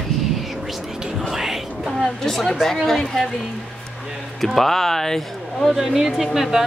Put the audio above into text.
We're sneaking away. This looks really heavy. Goodbye. Oh, do I need to take my bun?